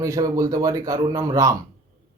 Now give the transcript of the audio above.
হিসাবে বলতে পারি কারোর নাম রাম।